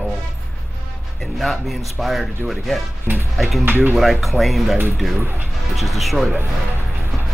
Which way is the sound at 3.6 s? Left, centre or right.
Right.